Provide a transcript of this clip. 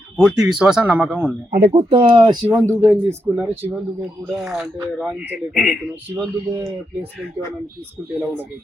పూర్తి విశ్వాసం, నమ్మకం ఉంది. అంటే కొత్త శివన్ దుబేని తీసుకున్నారు. శివమ్ దూబే కూడా అంటే రాణించలేకపోతున్నారు. శివమ్ దూబే ప్లేస్ లో ఇంకెవరైనా తీసుకుంటే ఎలా ఉండదు?